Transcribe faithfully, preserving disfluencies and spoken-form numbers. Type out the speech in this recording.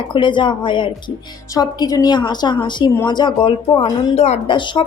হলে যা হয় আর কি, সব কিছু নিয়ে হাসাহাসি, মজা, গল্প, আনন্দ, আড্ডা সব।